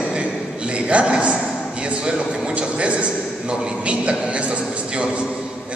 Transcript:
Legales, y eso es lo que muchas veces nos limita con estas cuestiones.